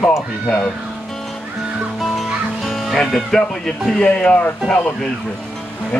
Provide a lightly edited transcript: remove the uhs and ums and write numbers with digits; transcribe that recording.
Coffee House and to WTAR Television.